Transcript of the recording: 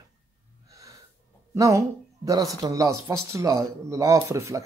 Now there are certain laws. First law, the law of reflection.